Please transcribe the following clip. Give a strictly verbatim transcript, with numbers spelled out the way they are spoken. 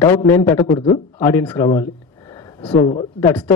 Doubt నేను పెట్టకూడదు, audience రావాలి. So that's the.